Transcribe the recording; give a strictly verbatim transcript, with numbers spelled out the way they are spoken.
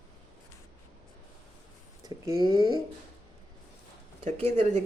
ചക്കി ചക്കി എന്തിനാ?